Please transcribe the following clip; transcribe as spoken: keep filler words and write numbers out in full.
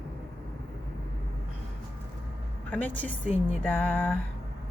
아메치스입니다.